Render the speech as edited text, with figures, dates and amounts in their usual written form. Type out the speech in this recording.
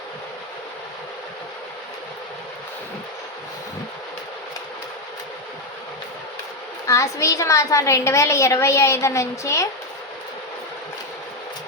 ఆశ్వీజ మాసం 2025 నుంచి.